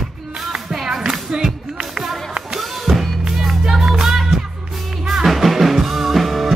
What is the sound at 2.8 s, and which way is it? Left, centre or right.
Music, centre.